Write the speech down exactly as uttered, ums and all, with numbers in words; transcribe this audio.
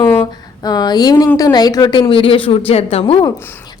Evening to night routine video shoot చేద్దాము.